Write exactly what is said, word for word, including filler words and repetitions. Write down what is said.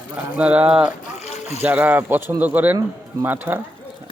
আপনারা যারা পছন্দ করেন মাঠা।